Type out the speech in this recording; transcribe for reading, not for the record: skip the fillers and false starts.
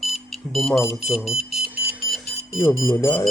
Бо мало цього. І обнуляємо.